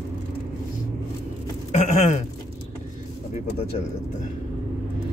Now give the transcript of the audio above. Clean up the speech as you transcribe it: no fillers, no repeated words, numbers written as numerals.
अभी पता चल जाता है।